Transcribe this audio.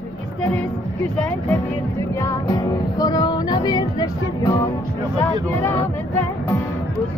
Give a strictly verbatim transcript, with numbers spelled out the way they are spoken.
İsteriz güzel de bir dünya. Korona birleştiriyor. Misafir rağmen.